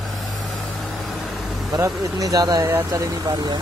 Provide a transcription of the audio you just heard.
बर्फ इतनी ज़्यादा है यार, चल ही नहीं पा रही है।